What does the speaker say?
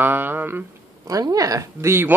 And yeah, the